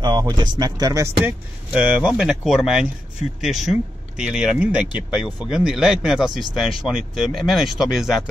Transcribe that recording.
Ahogy ezt megtervezték. Van benne kormányfűtésünk, télére mindenképpen jó fog jönni. Lejtmenet asszisztens, van itt menetstabilizátor.